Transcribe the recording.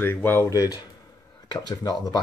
Welded a captive knot on the back.